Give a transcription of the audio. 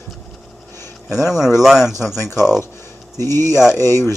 And then I'm going to rely on something called the EIA.